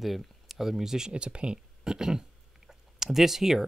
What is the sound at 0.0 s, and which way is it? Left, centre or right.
Speech, centre.